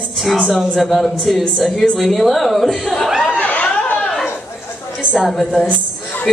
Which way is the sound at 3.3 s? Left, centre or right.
Left.